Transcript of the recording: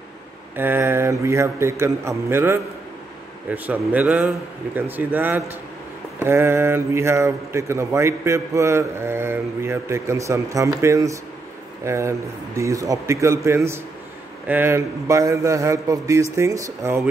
And we have taken a mirror. It's a mirror, you can see that. And we have taken a white paper, and we have taken some thumb pins and these optical pins. And by the help of these things,